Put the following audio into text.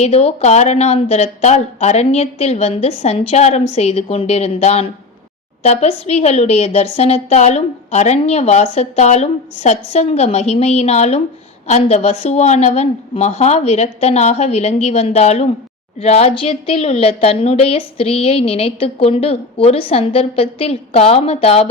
ஏதோ காரணாந்தரத்தால் அரண்யத்தில் வந்து சஞ்சாரம் செய்து கொண்டிருந்தான். தபஸ்விகளுடைய தர்சனத்தாலும் அரண்ய வாசத்தாலும் சத்சங்க மகிமையினாலும் அந்த வசுவானவன் மகா விரக்தனாக விளங்கி வந்தாலும் ராஜ்யத்தில் உள்ள தன்னுடைய ஸ்திரீயை நினைத்து கொண்டு ஒரு சந்தர்ப்பத்தில் காம.